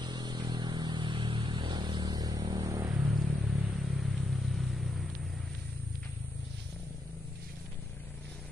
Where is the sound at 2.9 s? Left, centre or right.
Centre.